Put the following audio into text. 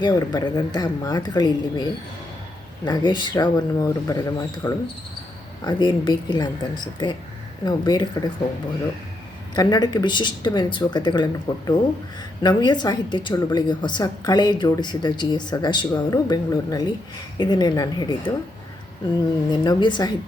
ಅವರು ಬರೆದಂತಹ ಮಾತುಗಳಿಲ್ಲಿವೆ. ನಾಗೇಶ್ ರಾವ್ ಅನ್ನುವರು ಬರೆದ ಮಾತುಗಳು. ಅದೇನು ಬೇಕಿಲ್ಲ ಅಂತ ಅನಿಸುತ್ತೆ, ನಾವು ಬೇರೆ ಕಡೆ ಹೋಗ್ಬೋದು. ಕನ್ನಡಕ್ಕೆ ವಿಶಿಷ್ಟವೆನಿಸುವ ಕಥೆಗಳನ್ನು ಕೊಟ್ಟು ನವ್ಯ ಸಾಹಿತ್ಯ ಚಳುವಳಿಗೆ ಹೊಸ ಕಳೆ ಜೋಡಿಸಿದ GS Sadashiva ಅವರು ಬೆಂಗಳೂರಿನಲ್ಲಿ. ಇದನ್ನೇ ನಾನು ಹೇಳಿದ್ದು. ನವ್ಯ ಸಾಹಿತ್ಯ.